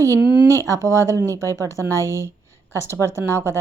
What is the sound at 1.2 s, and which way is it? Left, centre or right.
Speech, left.